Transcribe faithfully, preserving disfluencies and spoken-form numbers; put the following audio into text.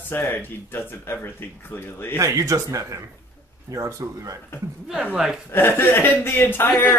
Said he doesn't ever think clearly. Hey, you just met him. You're absolutely right. I'm like, In the entire.